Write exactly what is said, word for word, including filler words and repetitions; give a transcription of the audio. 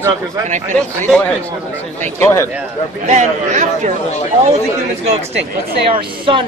Can I finish, please? Go ahead. Thank you. Go ahead. Then after all of the humans go extinct, let's say our sun